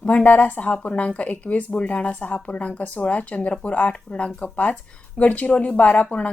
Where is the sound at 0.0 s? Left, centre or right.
Left.